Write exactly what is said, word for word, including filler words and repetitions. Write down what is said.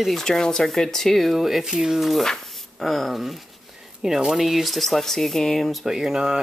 These journals are good too if you, um, you know, want to use dyslexia games, but you're not.